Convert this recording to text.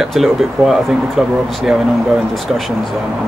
Kept a little bit quiet. I think the club are obviously having ongoing discussions. I'm